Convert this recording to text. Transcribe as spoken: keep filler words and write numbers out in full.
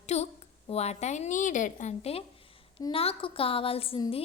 Took what I needed అంటే నాకు కావాల్సింది.